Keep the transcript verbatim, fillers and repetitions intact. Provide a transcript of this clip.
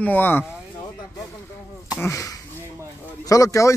Ah. No, tampoco no tengo. Solo que hoy.